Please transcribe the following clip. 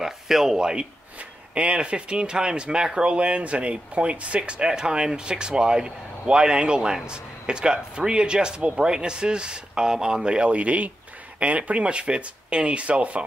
A fill light, and a 15 times macro lens and a 0.6 at times 6 wide angle lens. It's got 3 adjustable brightnesses on the LED, and it pretty much fits any cell phone.